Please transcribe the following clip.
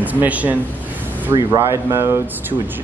Transmission, 3 ride modes, 2